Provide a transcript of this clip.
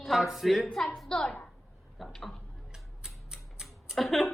Taksi. Taksi de orada. Tamam.